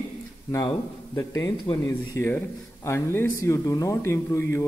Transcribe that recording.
Now the 10th one is here. Unless you do not improve your